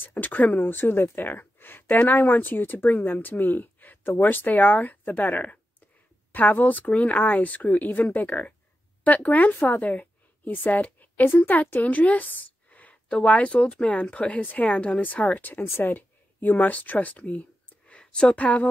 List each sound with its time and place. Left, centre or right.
0.0 s a woman's voice: left